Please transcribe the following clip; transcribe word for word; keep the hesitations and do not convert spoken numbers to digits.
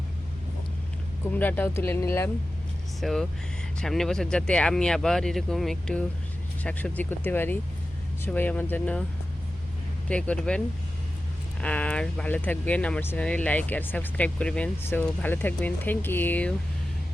কুমড়াটাও তুলে নিলাম। সো সামনে বছর যাতে আমি আবার এরকম একটু শাকসবজি করতে পারি, সবাই আমার জন্য প্রে করবেন। আর ভালো থাকবেন, আমার চ্যানেলে লাইক আর সাবস্ক্রাইব করবেন। সো ভালো থাকবেন, thank you.